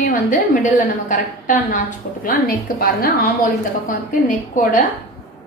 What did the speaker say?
வந்து மிடில் நம்ம கரெக்டாக நாச் போட்டுக்கலாம். நெக்கு பாருங்கள், ஆமோல் இந்த பக்கம் இருக்குது, நெக்கோட.